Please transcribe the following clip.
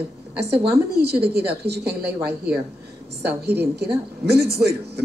I said, well, I'm going to need you to get up because you can't lay right here. So he didn't get up. Minutes later, the